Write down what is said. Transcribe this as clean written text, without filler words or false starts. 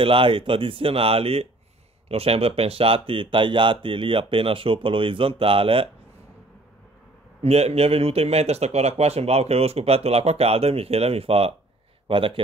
Telai tradizionali, l'ho sempre pensati tagliati lì appena sopra l'orizzontale. Mi è venuta in mente questa cosa qua, sembrava che avevo scoperto l'acqua calda e Michele mi fa: guarda che